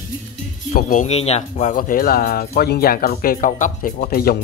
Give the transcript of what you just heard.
Phục vụ nghe nhạc và có thể là có những dàn karaoke cao cấp thì có thể dùng.